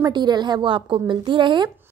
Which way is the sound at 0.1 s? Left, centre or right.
Right.